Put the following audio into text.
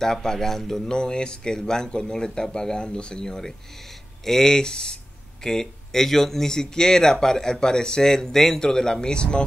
Está pagando. No es que el banco no le está pagando, señores. Es que ellos ni siquiera, al parecer, dentro de la misma